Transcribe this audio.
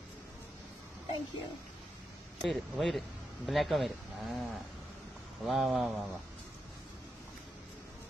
Thank you. वयर वयर, black वयर. वा वा वा वा.